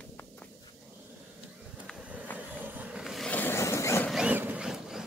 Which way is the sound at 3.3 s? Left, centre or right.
Left.